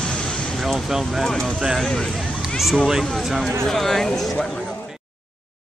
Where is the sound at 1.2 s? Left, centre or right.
Centre.